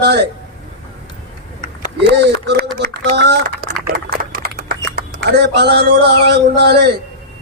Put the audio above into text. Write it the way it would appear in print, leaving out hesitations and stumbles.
ఉండాలి. ఏ ఎక్కువ రోజులు బతుకుతావా? అరే పలానోడు అలా ఉండాలి.